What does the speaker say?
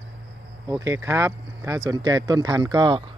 โอเคครับ ถ้าสนใจต้นพันธุ์ก็